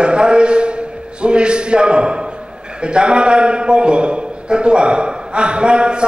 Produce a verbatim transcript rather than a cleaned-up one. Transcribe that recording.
Sekretaris Sulistiono. Kecamatan Ponggok, Ketua Ahmad.